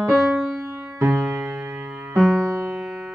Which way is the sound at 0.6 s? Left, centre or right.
Right.